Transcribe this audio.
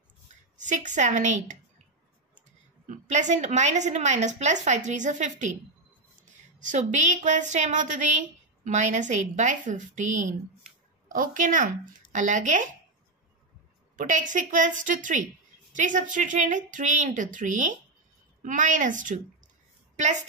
6, 7, 8 plus into minus into minus plus 5 3 is 15. So b equals to ఏమవుతుంది? Minus 8 by 15. ఓకేనా? అలాగే put x equals to 3. 3 substitute చేయండి. 3 into 3 minus 2 plus.